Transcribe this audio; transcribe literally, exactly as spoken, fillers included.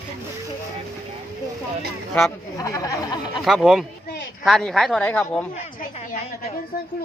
ครับ ครับผม ค่านี้ขายเท่าไหร่ครับผม ใช้เสียงแล้วก็เรียนเชิญคุณ